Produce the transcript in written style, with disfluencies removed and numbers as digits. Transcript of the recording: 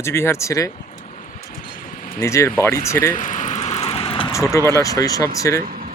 কোচবিহার ছেড়ে, নিজের বাড়ি ছেড়ে, ছোটোবেলার শৈশব ছেড়ে।